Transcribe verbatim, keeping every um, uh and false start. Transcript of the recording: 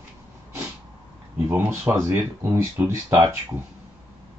E vamos fazer um estudo estático.